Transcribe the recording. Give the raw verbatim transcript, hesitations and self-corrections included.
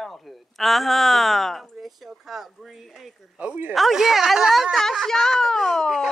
Childhood. Uh-huh. Remember that show called Green Acres? Oh yeah. Oh yeah, I love that show.